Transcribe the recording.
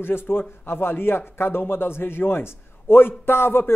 O gestor avalia cada uma das regiões. Oitava